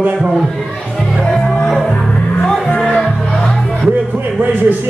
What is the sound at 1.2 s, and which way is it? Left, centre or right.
Music, centre.